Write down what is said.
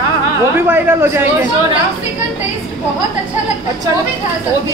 वो भी वायरल हो जाएंगे। मैक्सिकन टेस्ट बहुत अच्छा लगता है, वो भी खा सकते।